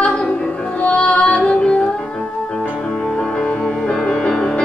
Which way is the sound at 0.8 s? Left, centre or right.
Left.